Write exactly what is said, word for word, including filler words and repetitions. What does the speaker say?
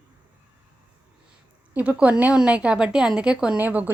ఇప్పుడు కొన్నే ఉన్నాయి కాబట్టి అందుకే కొన్నే బొగ్గులు.